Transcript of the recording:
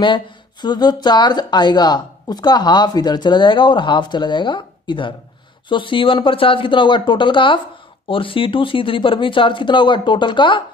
में। सो जो चार्ज आएगा उसका हाफ इधर चला जाएगा और हाफ चला जाएगा इधर। सो C1 पर चार्ज कितना होगा, टोटल का हाफ, और C2 C3 पर भी चार्ज कितना होगा, टोटल का।